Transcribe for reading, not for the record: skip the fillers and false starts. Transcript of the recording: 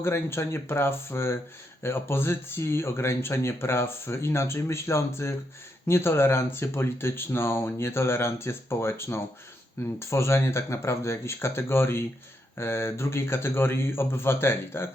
Ograniczenie praw opozycji, ograniczenie praw inaczej myślących, nietolerancję polityczną, nietolerancję społeczną, tworzenie tak naprawdę jakiejś kategorii, drugiej kategorii obywateli, tak?